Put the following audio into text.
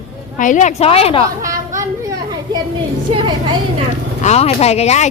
ໃຜເລືອກຊອຍຫັ້ນດອກ. ถามก่อนที่ว่าให้เซ็นนี่ ชื่อให้ไผนี่นะ ເອົາ ໃຫ້ໃຜກໍໄດ້